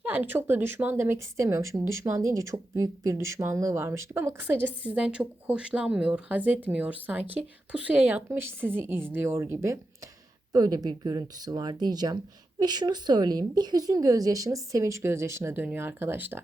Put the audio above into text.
Yani çok da düşman demek istemiyorum. Şimdi düşman deyince çok büyük bir düşmanlığı varmış gibi ama kısaca sizden çok hoşlanmıyor, haz etmiyor sanki. Pusuya yatmış sizi izliyor gibi. Böyle bir görüntüsü var diyeceğim. Ve şunu söyleyeyim. Bir hüzün gözyaşınız sevinç gözyaşına dönüyor arkadaşlar.